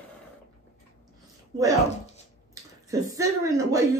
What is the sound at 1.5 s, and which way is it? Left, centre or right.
Speech, centre.